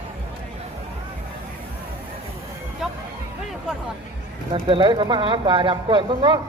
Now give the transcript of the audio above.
จบไม่ได้กดหอด นั่นจะไหลเข้ามาหาฝ่าดำก้อนเงาะ